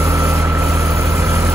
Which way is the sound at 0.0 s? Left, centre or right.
Right.